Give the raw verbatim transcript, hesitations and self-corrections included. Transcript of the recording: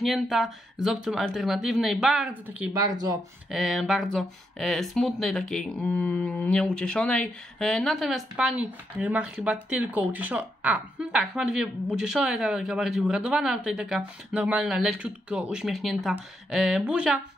Z opcją alternatywnej, bardzo takiej, bardzo, e, bardzo e, smutnej, takiej mm, nieucieszonej. E, natomiast pani ma chyba tylko ucieszone, a tak, ma dwie ucieszone, ta taka bardziej uradowana, tutaj taka normalna, leciutko uśmiechnięta e, buzia.